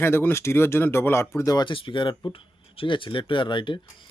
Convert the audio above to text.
এখানে দেখুন স্টিরিওর জন্য ডবল আউটপুট দেওয়া আছে, স্পিকার আউটপুট, ঠিক আছে, লেফটে আর রাইটে।